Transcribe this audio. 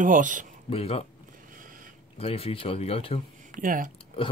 Horse. What you got? Is there any few stores we go to? Yeah.